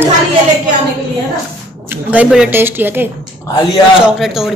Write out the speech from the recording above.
खाली ये लेके आने के लिए है ना। गई बड़े टेस्टी है के आलिया। चॉकलेट तो।